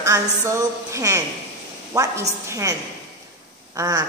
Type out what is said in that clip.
Answer 10. What is 10?